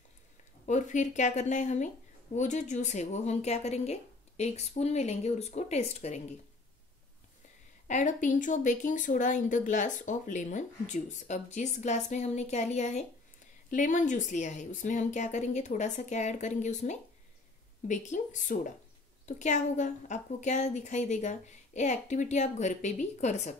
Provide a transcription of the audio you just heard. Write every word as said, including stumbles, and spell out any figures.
और फिर क्या करना है हमें, वो जो जूस है वो हम क्या करेंगे, एक स्पून में लेंगे और उसको टेस्ट करेंगे। Add a pinch of baking soda in the glass of lemon juice. अब जिस ग्लास में हमने क्या लिया है, लेमन जूस लिया है, उसमें हम क्या करेंगे, थोड़ा सा क्या ऐड करेंगे उसमें, बेकिंग सोडा। तो क्या होगा, आपको क्या दिखाई देगा, ये एक्टिविटी आप घर पे भी कर सकते।